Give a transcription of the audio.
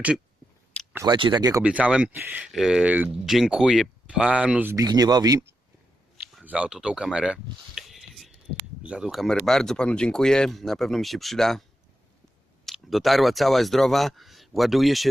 Słuchajcie, tak jak obiecałem, dziękuję panu Zbigniewowi za oto tą kamerę. Za tą kamerę bardzo panu dziękuję, na pewno mi się przyda. Dotarła cała zdrowa, ładuje się.